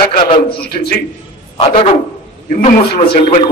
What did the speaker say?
రకాలను సృష్టించి అతడు హిందూ ముస్లిం సెంటిమెంట్.